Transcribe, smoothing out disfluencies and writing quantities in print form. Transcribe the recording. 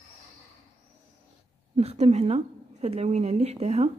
نخدم هنا في هاد العوينة اللي حداها.